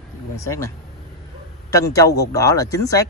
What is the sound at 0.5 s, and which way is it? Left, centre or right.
Speech, centre.